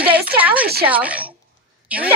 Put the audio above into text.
Today's talent show.